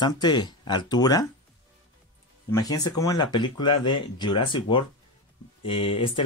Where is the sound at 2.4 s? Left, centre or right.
Centre.